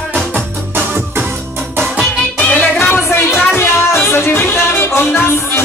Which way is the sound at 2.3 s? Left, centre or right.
Left.